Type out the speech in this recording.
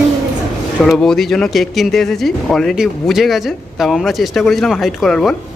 চলো বৌদির জন্য কেক কিনতে এসেছি, অলরেডি বুঝে গেছে, তাও আমরা চেষ্টা করেছিলাম হাইড করার, বল।